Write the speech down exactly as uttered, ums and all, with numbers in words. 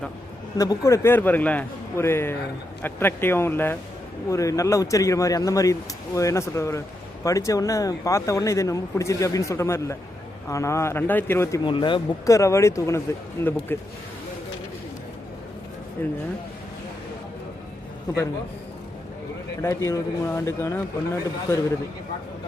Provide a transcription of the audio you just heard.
இந்த புக்கோட பேர் பாருங்களேன், ஒரு அட்ராக்டிவாகவும் இல்லை, ஒரு நல்லா உச்சரிக்கிற மாதிரி அந்த மாதிரி, ஒரு என்ன சொல்கிறது, ஒரு படித்த உடனே பார்த்த உடனே இது ரொம்ப பிடிச்சிருக்கு அப்படின்னு சொல்கிற மாதிரி இல்லை. ஆனால் ரெண்டாயிரத்தி இருபத்தி மூணில் புக்கர் அவார்டே தூக்குனது இந்த புக்கு. இருங்க, இங்க பாருங்க, ரெண்டாயிரத்தி இருபத்தி மூணு ஆண்டுக்கான பன்னாட்டு புக்கர் விருது.